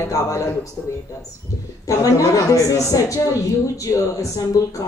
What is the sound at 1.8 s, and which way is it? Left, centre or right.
Speech, left.